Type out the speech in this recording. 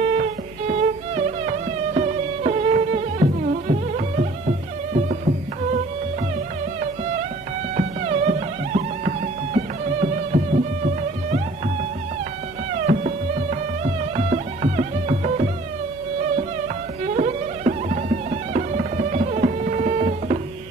(no speech)